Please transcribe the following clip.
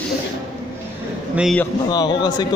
Naiyak na nga ako kasi.